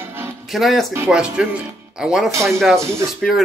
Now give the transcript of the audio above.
Can I ask a question? I want to find out who the spirit